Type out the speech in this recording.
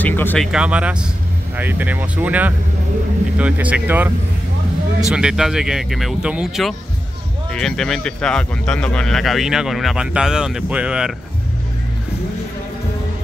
5 o 6 cámaras, ahí tenemos una en todo este sector. Es un detalle que me gustó mucho. Evidentemente está contando con la cabina, con una pantalla donde puede ver.